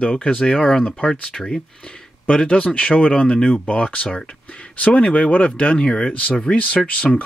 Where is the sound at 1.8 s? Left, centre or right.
Left.